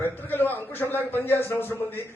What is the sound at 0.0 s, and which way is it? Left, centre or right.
A man's voice, left.